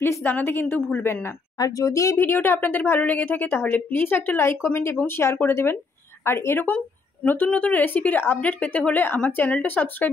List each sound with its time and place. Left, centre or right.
0.2 s a woman's voice: left
1.6 s speech: left
2.1 s a woman's voice: left